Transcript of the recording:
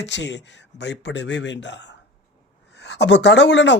பயப்படவே வேண்டாம். அப்போ கடவுளை நான்.